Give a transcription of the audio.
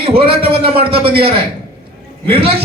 ಹೋರಾಟವನ್ನ ಮಾಡ್ತಾ ಬಂದಿದ್ದಾರೆ. ನಿರ್ಲಕ್ಷ್ಯ.